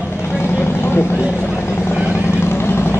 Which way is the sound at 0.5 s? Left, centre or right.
Left.